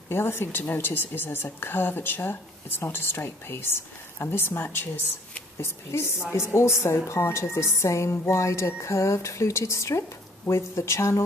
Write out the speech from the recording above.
The other thing to notice is there's a curvature, it's not a straight piece, and this matches this piece. This is also part of this same wider curved fluted strip with the channel.